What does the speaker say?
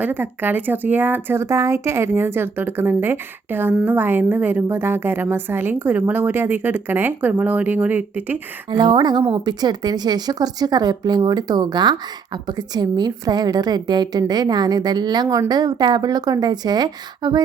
ഒരു തക്കാളി ചെറുതായിട്ട് അരിഞ്ഞത് ചേർത്ത് കൊടുക്കുന്നുണ്ട്. ഒന്ന് വയന്ന് വരുമ്പോൾ അതാ ഗരം മസാലയും കുരുമുളക് പൊടി അധികം എടുക്കണേ. കുരുമുളക് പൊടിയും കൂടി ഇട്ടിട്ട് നല്ലോണം അങ്ങ് മൂപ്പിച്ചെടുത്തതിന് ശേഷം കുറച്ച് കറിവേപ്പിലയും കൂടി തൂക. അപ്പോൾ ചെമ്മീൻ ഫ്രൈ ഇവിടെ റെഡി ആയിട്ടുണ്ട്. ഞാനിതെല്ലാം കൊണ്ട് ടേബിളിൽ കൊണ്ടുവച്ചേ. അപ്പോൾ.